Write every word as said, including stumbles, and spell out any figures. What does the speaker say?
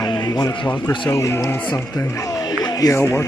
One o'clock or so, one something. Yeah, work.